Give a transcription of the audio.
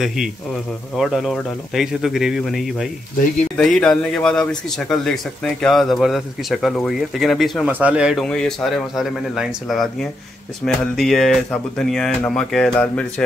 दही और डालो और डालो, दही से तो ग्रेवी बनेगी भाई। दही डालने के बाद आप इसकी शक्ल देख सकते हैं, क्या ज़बरदस्त इसकी शक्ल हो गई है। लेकिन अभी इसमें मसाले ऐड होंगे, ये सारे मसाले मैंने लाइन से लगा दिए हैं। इसमें हल्दी है, साबुत धनिया है, नमक है, लाल मिर्च है।